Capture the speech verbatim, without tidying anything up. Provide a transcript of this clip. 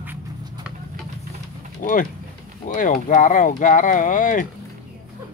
Woi, woi, ogara, ogara, oi.